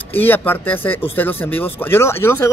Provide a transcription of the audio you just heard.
Y aparte hace usted los en vivos. Yo no salgo.